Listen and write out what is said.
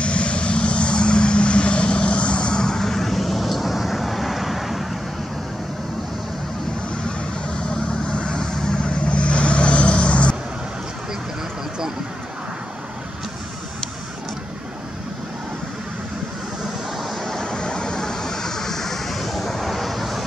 Creeping up on something.